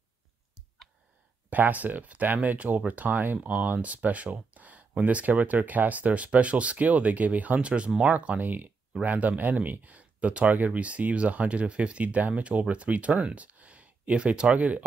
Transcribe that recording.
Passive, damage over time on special. When this character casts their special skill, they give a hunter's mark on a random enemy. The target receives 150 damage over 3 turns. If a target